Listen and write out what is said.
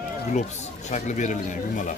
Globus shakli berilgan, yumalaq.